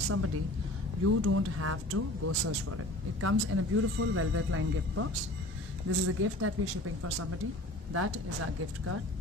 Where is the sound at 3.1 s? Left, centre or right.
Right.